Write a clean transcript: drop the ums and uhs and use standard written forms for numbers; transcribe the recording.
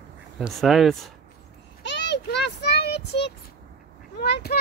Красавец. Эй, красавчик! Мой.